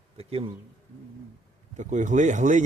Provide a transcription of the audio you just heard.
Такою глиняном.